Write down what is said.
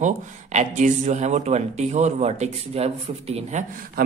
हो, एजेस जो है वो 20 हो और वर्टेक्स जो है वो 15 है।